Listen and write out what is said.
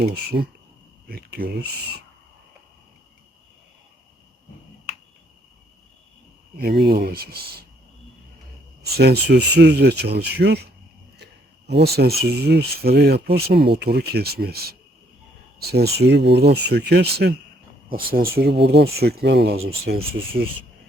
Olsun. Bekliyoruz. Emin olacağız. Sensörsüz de çalışıyor. Ama sensörsüz fren yaparsan motoru kesmez. Sensörü buradan sökersen, bak sensörü buradan sökmen lazım. Sensörsüz.